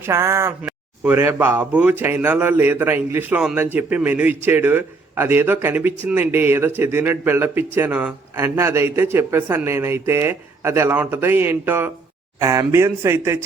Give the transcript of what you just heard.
ఒరే బాబు, చైనాలో లేదురా, ఇంగ్లీష్లో ఉందని చెప్పి మెనూ ఇచ్చాడు. అదేదో కనిపించిందండి, ఏదో చదివినట్టు బిల్డప్ ఇచ్చాను. అంటే అదైతే చెప్పేశాను నేనైతే. అది ఎలా ఉంటుందో ఏంటో. అంబియన్స్ అయితే.